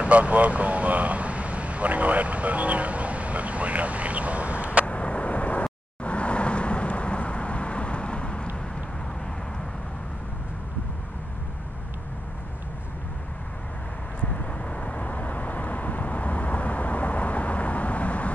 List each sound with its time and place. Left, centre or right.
0.0 s a sound: right
4.8 s vehicle: left
14.2 s vehicle: left